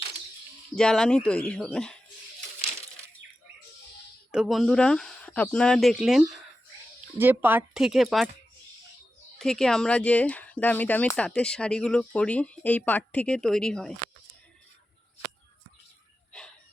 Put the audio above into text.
জ্বালানি তৈরি হবে। তো বন্ধুরা, আপনারা দেখলেন যে পাট থেকে আমরা যে দামি দামি তাঁতের শাড়িগুলো পরি, এই পাট থেকে তৈরি হয়।